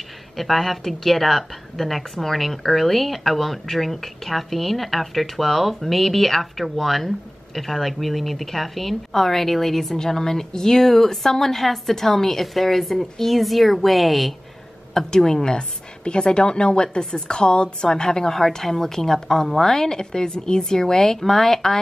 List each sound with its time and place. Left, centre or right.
0.4 s speech: centre
15.0 s a woman's voice: centre